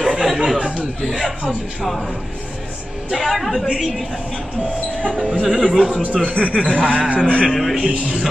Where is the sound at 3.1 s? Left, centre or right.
Centre.